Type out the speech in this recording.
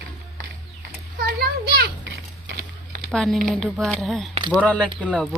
पानी में डुबा रहा है। बोरा लेके लाओ।